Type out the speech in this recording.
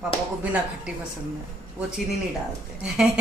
पापा को बिना खट्टी पसंद है, वो चीनी नहीं डालते।